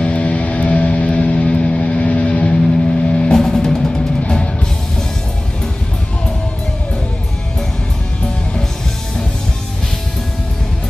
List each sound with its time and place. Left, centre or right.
0.0 s music: left
1.8 s vehicle: left; by 3.9 s centre